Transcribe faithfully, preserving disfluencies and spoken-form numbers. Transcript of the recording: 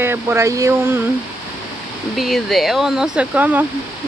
Por allí un video, no sé cómo.